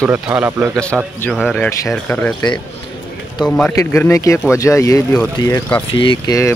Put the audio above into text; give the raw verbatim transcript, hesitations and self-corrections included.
सूरत हाल आप लोगों के साथ जो है रेट शेयर कर रहे थे। तो मार्केट गिरने की एक वजह ये भी होती है काफ़ी कि।